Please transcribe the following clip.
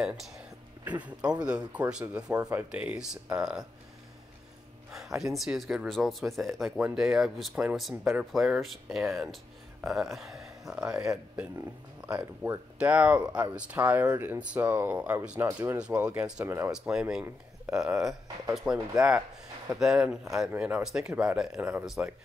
And over the course of the 4 or 5 days, I didn't see as good results with it. Like one day I was playing with some better players, and I had worked out, I was tired, and so I was not doing as well against them, and I was blaming that. But then, I mean, I was thinking about it, and I was like,